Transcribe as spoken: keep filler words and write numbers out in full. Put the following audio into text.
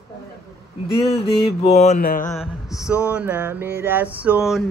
दिल दीवाना सोना मेरा सोना।